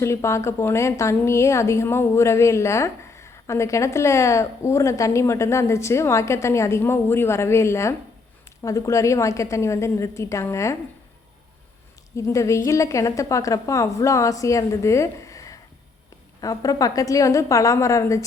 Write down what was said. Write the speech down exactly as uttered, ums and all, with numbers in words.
சொல்லி பார்க்க போனேன். தண்ணியே அதிகமாக ஊறவே இல்லை. அந்த கிணத்துல ஊறின தண்ணி மட்டும்தான் இருந்துச்சு. வாய்க்கால் தண்ணி அதிகமாக ஊறி வரவே இல்லை. அதுக்குள்ளாரையே வாய்க்கால் தண்ணி வந்து நிறுத்திட்டாங்க. இந்த வெயிலில் கிணத்த பார்க்குறப்போ அவ்வளோ ஆசையாக இருந்தது. அப்புறம் பக்கத்துலேயே வந்து பலாமரம் இருந்துச்சு.